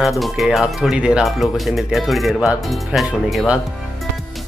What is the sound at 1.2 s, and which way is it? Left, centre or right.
Speech, centre.